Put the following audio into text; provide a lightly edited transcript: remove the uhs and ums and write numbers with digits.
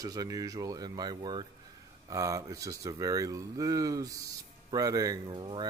Is unusual in my work. It's just a very loose, spreading,